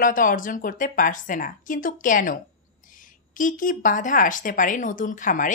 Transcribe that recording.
অর্জন করতে পারছে না, কিন্তু কেন? কি কি বাধা আসতে পারে নতুন খামারে?